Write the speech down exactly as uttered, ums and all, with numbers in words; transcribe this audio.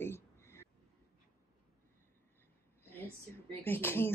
It is super big, too. Big king.